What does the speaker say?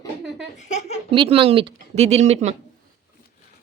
मीठ माग, मीठ. दीदीला मीठ माग.